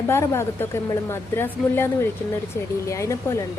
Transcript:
മലബാർ ഭാഗത്തൊക്കെ നമ്മൾ മദ്രാസ് മുല്ല എന്ന് വിളിക്കുന്ന ഒരു ചെടിയില്ലേ, അതിനെ പോലെ ഉണ്ട്.